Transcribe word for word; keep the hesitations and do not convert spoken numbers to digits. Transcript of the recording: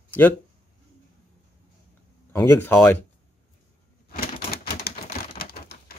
Dứt. Không dứt thôi.